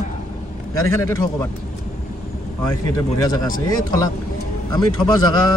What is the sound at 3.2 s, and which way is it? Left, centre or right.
Speech, centre.